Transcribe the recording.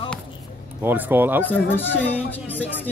Ball is called out. Service change, 16.